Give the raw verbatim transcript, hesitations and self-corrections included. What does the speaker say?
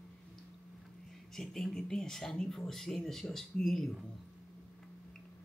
Você tem que pensar em você e nos seus filhos.